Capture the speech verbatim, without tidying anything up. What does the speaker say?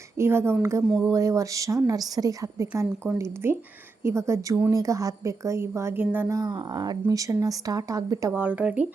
ಇವಾಗ ಅವ್ನಿಗೆ ಮೂರುವರೆ ವರ್ಷ, ನರ್ಸರಿಗೆ ಹಾಕ್ಬೇಕು ಅಂದ್ಕೊಂಡಿದ್ವಿ. ಇವಾಗ ಜೂನಿಗೆ ಹಾಕ್ಬೇಕು. ಇವಾಗಿಂದನ ಅಡ್ಮಿಷನ್ನ ಸ್ಟಾರ್ಟ್ ಆಗಿಬಿಟ್ಟವ ಆಲ್ರೆಡಿ.